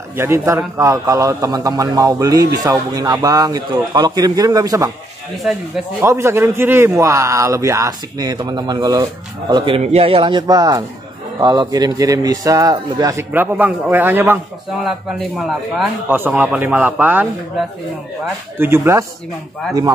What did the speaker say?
Jadi ntar kalau teman-teman mau beli bisa hubungin abang gitu. Kalau kirim-kirim nggak bisa, Bang? Bisa juga sih. Oh, bisa kirim-kirim. Wah, lebih asik nih teman-teman kalau kirim. Iya, lanjut, Bang. Kalau kirim-kirim bisa lebih asik. Berapa, Bang, WA-nya, Bang? 0858 0858 1754 17 54.